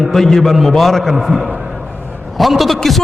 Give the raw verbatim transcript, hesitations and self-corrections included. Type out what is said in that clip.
তাইয়্যিবান মুবারাকান ফি। অন্তত কিছু।